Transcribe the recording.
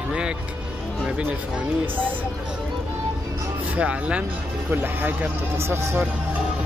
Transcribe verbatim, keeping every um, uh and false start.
هناك ما بين الفوانيس. فعلا كل حاجة بتتسخر.